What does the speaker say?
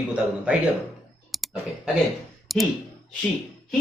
ಗೊತ್ತಾಗೋದು ಅಂತ ಐಡಿಯಾ ಬರುತ್ತೆ. Okay, again, he, she. He.